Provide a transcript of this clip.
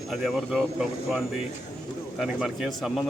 అది ఎవరిదో ప్రభుత్వానికి, దానికి మనకేం సంబంధం.